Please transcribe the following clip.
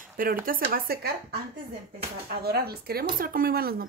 Pero ahorita se va a secar antes de empezar a dorar. Les quería mostrar cómo iban los nopales.